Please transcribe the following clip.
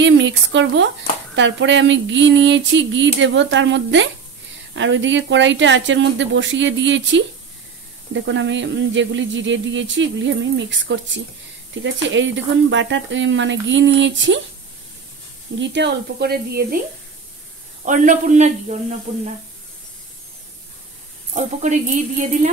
Mix করব। তারপরে আমি ঘি নিয়েছি, ঘি দেব তার মধ্যে। আর ওইদিকে কড়াইটা আঁচের মধ্যে বসিয়ে দিয়েছি। দেখুন আমি যেগুলি জিরে দিয়েছি এগুলি আমি মিক্স করছি, ঠিক আছে। এই দেখুন বাটার মানে ঘি নিয়েছি, ঘিটা অল্প করে দিয়ে দিই, অন্নপূর্ণা ঘি, অন্নপূর্ণা অল্প করে ঘি দিয়ে দিলাম।